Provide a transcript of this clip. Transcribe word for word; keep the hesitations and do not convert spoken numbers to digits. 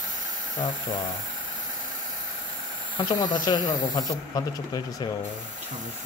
딱 좋아. 한쪽만 다 칠하지 말고 반쪽, 반대쪽도 해주세요.